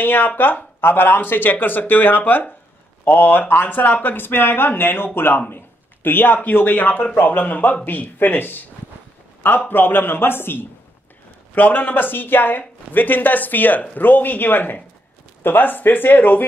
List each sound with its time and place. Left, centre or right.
0.0 s speech: left
9.7 s speech: left
11.5 s speech: left